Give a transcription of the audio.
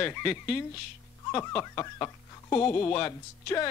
Change? Who wants change?